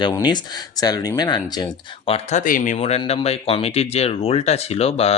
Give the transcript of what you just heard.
19, salary remain unchanged. অর্থাৎ এই memorandum বা এই কমিটির যে রোলটা ছিল বা